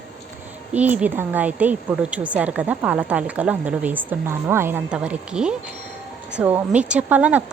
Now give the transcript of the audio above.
ఈ విధంగా అయితే ఇప్పుడు చూశారు కదా, పాల తాలికలు అందులో వేస్తున్నాను అయినంత వరకు. సో మీకు చెప్పాలా, నాకు.